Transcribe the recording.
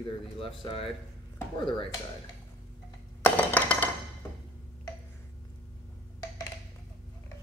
Either the left side or the right side.